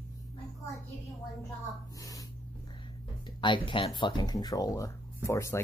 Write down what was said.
Michael, I give you one job. I can't fucking control a force like